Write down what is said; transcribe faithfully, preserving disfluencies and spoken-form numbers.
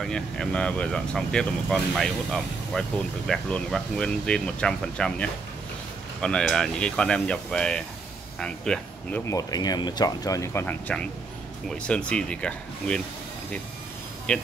Nhé, em vừa dọn xong tiếp được một con máy hút ẩm Whirlpool cực đẹp luôn các bác, nguyên zin một trăm phần trăm nhé. Con này là những cái con em nhập về hàng tuyển nước một, anh em chọn cho những con hàng trắng, không phải sơn xi gì cả, nguyên zin. Hiện.